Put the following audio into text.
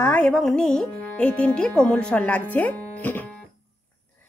এবং নি এই তিনটি কোমল স্বর লাগছে।